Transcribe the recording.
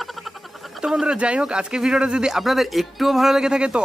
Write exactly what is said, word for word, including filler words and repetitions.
তো বন্ধুরা যাই হোক, আজকে ভিডিওটা যদি আপনাদের একটুও ভালো লেগে থাকে তো।